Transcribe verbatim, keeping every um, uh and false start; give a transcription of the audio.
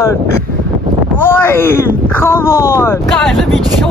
Oi, come on. Guys, let me show.